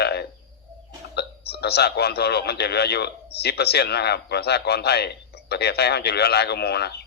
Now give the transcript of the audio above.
ประชากรทั่วโลกมันจะเหลืออยู่ 10% นะครับ ประชากรไทย ประเทศไทยเฮาจะเหลือหลายกว่าหมู่นะ